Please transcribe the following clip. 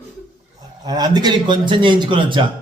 అందుకే నీకు కొంచెం చేయించుకొని వచ్చా.